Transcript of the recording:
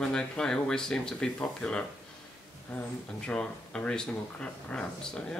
When they play, always seem to be popular and draw a reasonable crowd. So yeah.